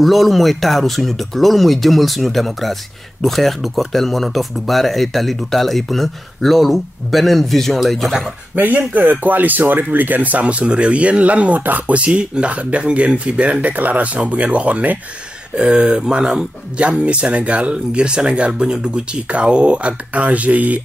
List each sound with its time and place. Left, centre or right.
0.0 s speech: centre
8.5 s speech: right
15.5 s speech: centre